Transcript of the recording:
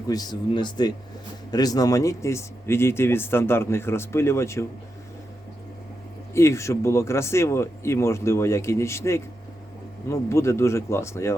Якусь внести різноманітність, відійти від стандартних розпилювачів. І щоб було красиво, і, можливо, як і нічник. Ну, буде дуже класно. Я